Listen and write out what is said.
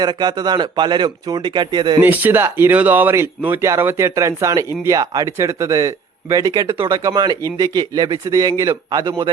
ഇറക്കാത്തതാണ് പലരും ചൂണ്ടിക്കാട്ടിയത്. നിശ്ചിത 20 ഓവറിൽ 168 റൺസാണ് ഇന്ത്യ അടിച്ചെടുത്തത്. വെടിക്കെട്ട് തുടക്കമാണ് ഇന്ത്യക്ക് ലഭിച്ചത് എങ്കിലും അത്.